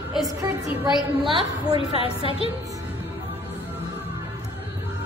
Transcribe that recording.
Is curtsy right and left, 45 seconds.